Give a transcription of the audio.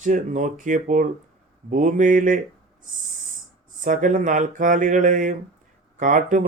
നോക്കിയപ്പോൾ ഭൂമിയിലെ സകല നാൽക്കാലികളെയും.